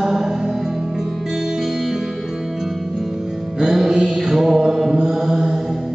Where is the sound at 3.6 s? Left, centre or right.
Centre.